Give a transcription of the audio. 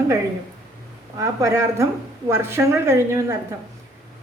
കഴിഞ്ഞു. ആ പരാർദ്ധം വർഷങ്ങൾ കഴിഞ്ഞു എന്നർത്ഥം.